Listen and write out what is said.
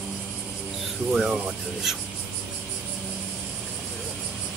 すごい泡が出るでしょ。